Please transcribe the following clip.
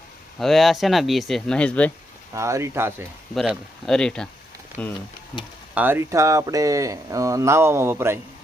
હવે આ શેના બી છે, મહેશભાઈ? આ અરીઠા છે. બરાબર, અરીઠા. આ અરીઠા આપણે નાવામાં વપરાય.